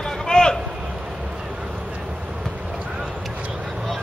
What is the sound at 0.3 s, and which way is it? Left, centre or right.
Vehicle, centre.